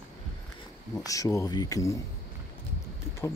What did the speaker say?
I'm not sure if you can, you probably